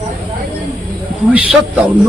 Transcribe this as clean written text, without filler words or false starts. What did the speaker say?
ভবিষ্যৎটা অন্য।